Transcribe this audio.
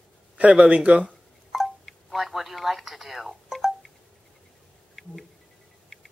Hey, Valinko. What would you like to do?